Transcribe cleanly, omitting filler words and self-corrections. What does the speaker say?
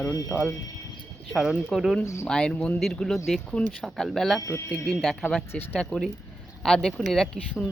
চরণতল স্মরণ করুন, মায়ের মন্দিরগুলো দেখুন সকালবেলা, প্রত্যেক দিন দেখাবার চেষ্টা করি। আর দেখুন এরা কি সুন্দর।